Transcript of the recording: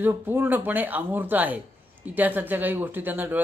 जो पूर्णपणे अमूर्त आहे. इतिहासातल्या काही गोष्टी त्यांना डोळ्या.